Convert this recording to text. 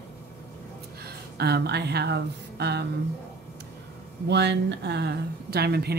I have one diamond painting.